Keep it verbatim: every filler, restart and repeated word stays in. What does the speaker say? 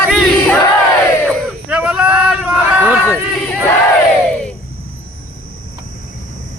Sevalal Maharaj.